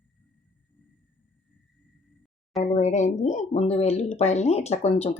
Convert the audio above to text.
Oil వేడైంది. ముందు వెల్లుల్లిపాయలని ఇట్లా కొంచెం.